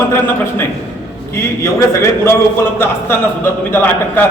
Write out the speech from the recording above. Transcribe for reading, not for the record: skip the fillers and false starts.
मंत्र्यांना प्रश्न आहे की एवढे सगळे पुरावे उपलब्ध असताना सुद्धा तुम्ही त्याला अटक का?